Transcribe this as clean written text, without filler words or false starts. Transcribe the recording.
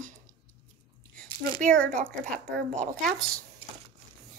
Root beer or Dr. Pepper bottle caps.